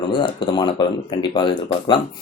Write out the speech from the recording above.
அற்புதமான பலன்கள் கண்டிப்பாக எதிர்பார்க்கலாம்.